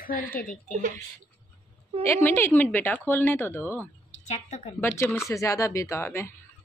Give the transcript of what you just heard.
खोल के देखते हैं। एक मिनट, एक मिनट बेटा, खोलने तो दो। चेक तो कर। बच्चे मुझसे ज़्यादा बेताब हैं।